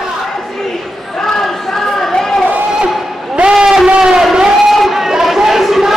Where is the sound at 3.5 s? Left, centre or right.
Centre.